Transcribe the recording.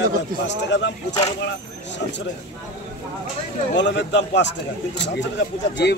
5 টাকা দাম, প্রচার ভাড়া 700 টাকা। মলমের দাম 5 টাকা, কিন্তু 700 টাকা প্রচার।